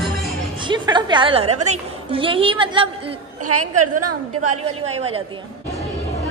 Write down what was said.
ये बड़ा प्यारा लग रहा है, पता है यही मतलब हैंग कर दो ना, दिवाली वाली वाइब आ जाती है।